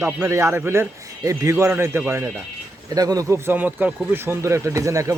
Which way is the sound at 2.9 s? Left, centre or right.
Right.